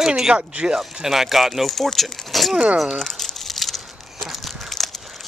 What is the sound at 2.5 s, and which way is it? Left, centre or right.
Speech, right.